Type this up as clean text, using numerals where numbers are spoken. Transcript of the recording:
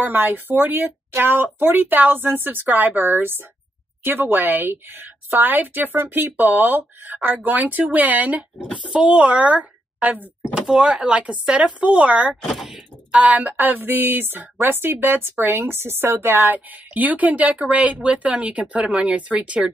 For my 40,000 subscribers giveaway, 5 different people are going to win four, like a set of four of these rusty Bedsprings, so that you can decorate with them. You can put them on your 3-tier